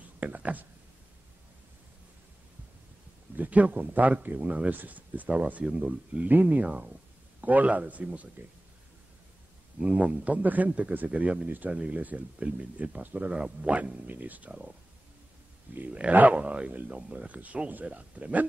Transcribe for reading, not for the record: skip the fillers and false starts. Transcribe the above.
En la casa. Les quiero contar que una vez estaba haciendo línea o cola, decimos aquí. Un montón de gente que se quería ministrar en la iglesia. El pastor era buen ministrador. Liberaba en el nombre de Jesús, era tremendo.